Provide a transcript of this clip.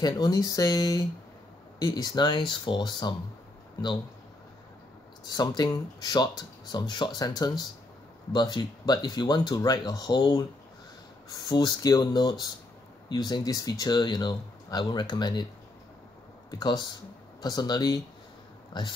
Can only say it is nice for some, something short, some short sentence. But if you want to write a whole full-scale notes using this feature, I won't recommend it, because personally, I